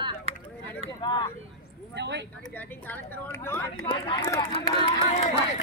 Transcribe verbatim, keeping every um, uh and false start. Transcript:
Batting.